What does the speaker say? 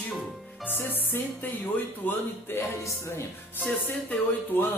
68 anos em terra estranha. 68 anos.